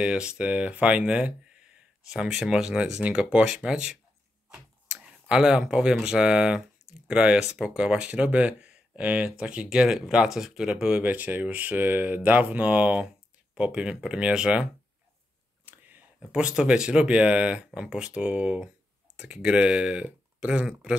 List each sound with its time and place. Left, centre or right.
0.0 s speech: centre
15.6 s a sound: right
16.2 s speech: centre